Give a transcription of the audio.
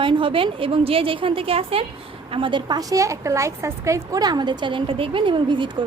হবেন এবং যে যেখান থেকে আসেন আমাদের পাশে একটা লাইক সাবস্ক্রাইব করে আমাদের চ্যানেলটা দেখবেন এবং ভিজিট করবেন।